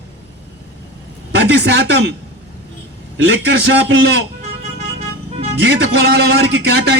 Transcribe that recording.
10% liquor షాపుల్లో గీత కులాల వారికి కేటాయించాలి.